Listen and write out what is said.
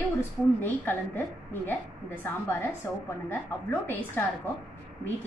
ஒரு ஸ்பூன் நெய் கலந்து நீங்கள் இந்த சாம்பாரை சர்வ் பண்ணுங்கள். அவ்வளோ டேஸ்ட்டாக இருக்கும். வீட்டில்.